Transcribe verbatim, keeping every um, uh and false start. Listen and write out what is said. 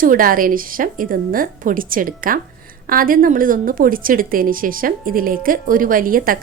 ചൂടാറിയതിന് ശേഷം ഇതൊന്ന് പൊടിച്ചെടുക്കാം. ആദ്യം നമ്മളിതൊന്ന് പൊടിച്ചെടുത്തതിന് ശേഷം ഇതിലേക്ക് ഒരു വലിയ തക്കാളി.